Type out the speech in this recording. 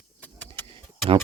เอา